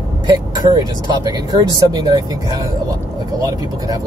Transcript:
Pick courage as a topic. And courage is something that I think has a lot of people can have a